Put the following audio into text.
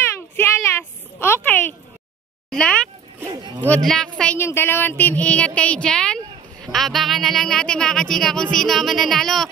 Si Alas. Okay. Good luck. Good luck sa inyong dalawang team. Ingat kayo dyan. Abangan na lang natin mga kachika kung sino ang mananalo.